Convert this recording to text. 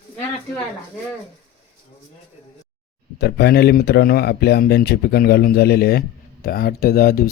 घरात ठेवायला ग. तर फायनली मित्रांनो, आपल्या आंब्यांचे पिकण घालून झालेले आहे. तर 8 ते 10 दिवस.